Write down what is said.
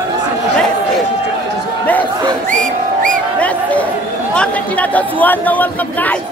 Messi! Messi! Messi! Argentina just won the World Cup, guys!